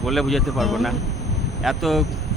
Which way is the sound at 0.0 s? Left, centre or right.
Centre.